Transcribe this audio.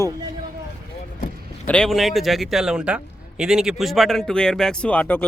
రేపు నైట్ జగిత్యాలలో ఉంటా. ఇది దీనికి push button, two air bags, auto.